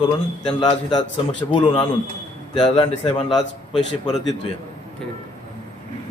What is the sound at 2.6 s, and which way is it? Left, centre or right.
Speech, centre.